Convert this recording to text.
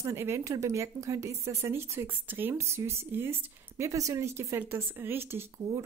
Was man eventuell bemerken könnte, ist, dass er nicht so extrem süß ist. Mir persönlich gefällt das richtig gut.